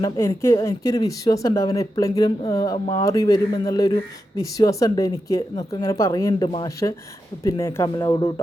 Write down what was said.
എനിക്കൊരു വിശ്വാസമുണ്ട്, അവൻ എപ്പോഴെങ്കിലും മാറി വരുമെന്നുള്ളൊരു വിശ്വാസമുണ്ട് എനിക്ക് എന്നൊക്കെ ഇങ്ങനെ പറയുന്നുണ്ട് മാഷ് പിന്നെ കമലോട് കേട്ടോ.